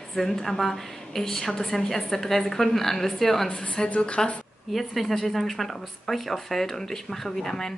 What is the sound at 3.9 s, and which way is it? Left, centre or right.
Speech, left.